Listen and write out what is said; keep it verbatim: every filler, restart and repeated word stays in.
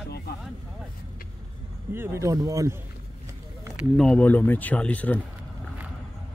ये भी dot ball. नौ बॉलों में छियालीस रन।